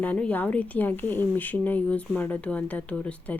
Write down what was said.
ನಾನು ಯಾವ ರೀತಿಯಾಗಿ ಈ ಮಿಷಿನ್ನ ಯೂಸ್ ಮಾಡೋದು ಅಂತ ತೋರಿಸ್ತಾ.